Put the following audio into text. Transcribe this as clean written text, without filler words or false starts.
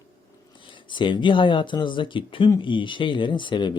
Sevgi hayatınızdaki tüm iyi şeylerin sebebidir.